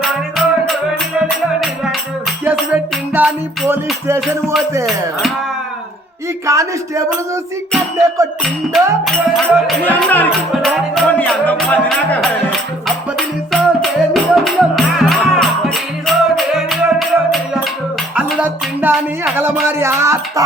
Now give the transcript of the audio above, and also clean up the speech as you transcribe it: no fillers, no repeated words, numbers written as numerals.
Case పెట్టిండా నీ police station పోతే ఈ కానిస్టేబుల్ చూసి కన్నే కొట్టిండో. నీ అందానికి నీ అందం పందినాక. అప్పటి నీ సోకే నిలో నిలో. అల్లుడ తిండాని అగలమారి ఆత్త.